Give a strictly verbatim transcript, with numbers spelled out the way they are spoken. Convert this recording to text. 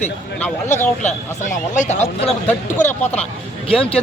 నా వల్ల కావట్లే అసలు, నా వల్ల అయితే ఆపుకోలేక తట్టుకోలేకపోతున్నా. గేమ్.